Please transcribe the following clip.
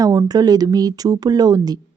నా ఒంట్లో లేదు, మీ చూపుల్లో ఉంది.